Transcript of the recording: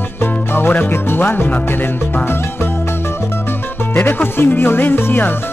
Ahora que tu alma quede en paz. Te dejo sin violencias.